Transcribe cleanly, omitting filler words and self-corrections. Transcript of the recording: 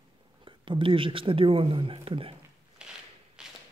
Поближе к стадиону туда.